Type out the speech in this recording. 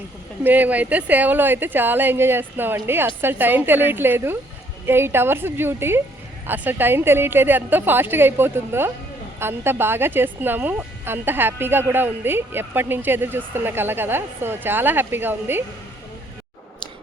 మేమైతే సేవలో అయితే చాలా ఎంజాయ్ చేస్తున్నామండి. అస్సలు టైం తెలియట్లేదు. 8 అవర్స్ డ్యూటీ, అసలు టైం తెలియట్లేదు, ఎంతో ఫాస్ట్గా అయిపోతుందో. అంత బాగా చేస్తున్నాము, అంత హ్యాపీగా కూడా ఉంది. ఎప్పటి నుంచో ఎదురు చూస్తున్న కల కదా, సో చాలా హ్యాపీగా ఉంది.